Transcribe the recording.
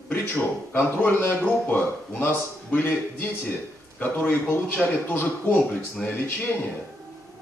Причем контрольная группа у нас были дети, которые получали тоже комплексное лечение.